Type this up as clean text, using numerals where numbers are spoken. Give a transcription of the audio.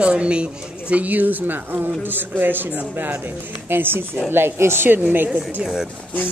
Told me to use my own discretion about it. And she said, like, it shouldn't make a difference.